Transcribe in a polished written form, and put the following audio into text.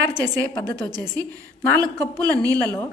తయారు చేసే పద్ధతి వచ్చేసి 4 కప్పుల నీళ్ళలో.